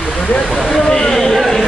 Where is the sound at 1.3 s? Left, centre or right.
Centre.